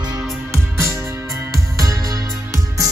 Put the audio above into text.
(no speech)